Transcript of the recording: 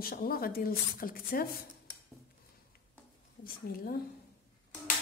ان شاء الله غادي نلصق الكتاف. بسم الله.